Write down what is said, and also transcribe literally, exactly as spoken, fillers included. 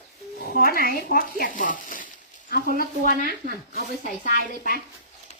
ขอไหนขอเขียดบอก เอาคนละตัวนะนั่นเอาไปใส่ทรายเลยไป